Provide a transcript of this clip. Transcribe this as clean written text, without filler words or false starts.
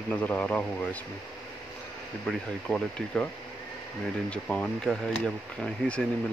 नज़र आ रहा होगा इसमें। ये बड़ी हाई क्वालिटी का मेड इन जापान का है। ये अब कहीं से नहीं मिल।